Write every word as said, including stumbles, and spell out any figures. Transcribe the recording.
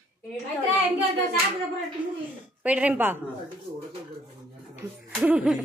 போயிடுறேன்ப்பா.